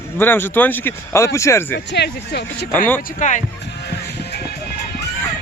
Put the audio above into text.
Беремо жетончики, але по черзі. По черзі, все, почекай, Ану. почекай.